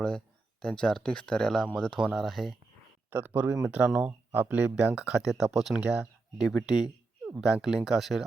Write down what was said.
त्यांच्या आर्थिक स्थैर्याला मदत होणार आहे. तत्पूर्वी मित्रांनो, आपले बँक खाते तपासून घ्या. DBT bank link असेल.